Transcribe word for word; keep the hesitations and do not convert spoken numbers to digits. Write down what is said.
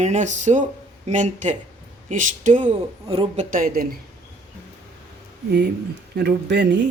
ಮೆಣಸು, ಮೆಂತ್ಯ ಇಷ್ಟು ರುಬ್ಬುತ್ತಾ ಇದ್ದೇನೆ. ಈ ರುಬ್ಬೇನಿ.